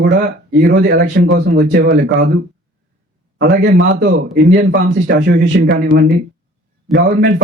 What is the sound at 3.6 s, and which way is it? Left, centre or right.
A man's voice, right.